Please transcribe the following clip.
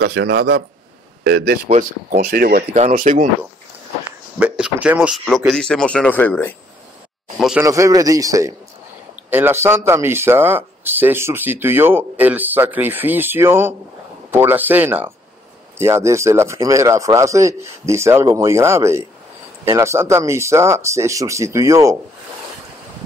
Ocasionada después Concilio Vaticano II. Escuchemos lo que dice Monseñor Lefebvre. Monseñor Lefebvre dice: en la Santa Misa se sustituyó el sacrificio por la cena. Ya desde la primera frase dice algo muy grave. En la Santa Misa se sustituyó